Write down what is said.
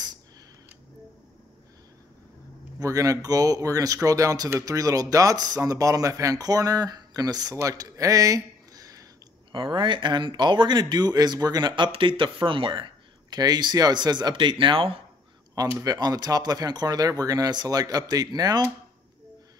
We're gonna scroll down to the three little dots on the bottom left hand corner. Gonna select A. All right, and all we're gonna do is we're gonna update the firmware. Okay, you see how it says update now on the top left hand corner there? We're gonna select update now.